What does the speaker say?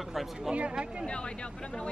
Crime scene log? Yeah, I can. No, I don't, but I'm gonna.